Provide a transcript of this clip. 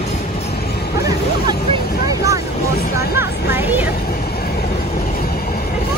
I don't know what my green train line was then, that's late. If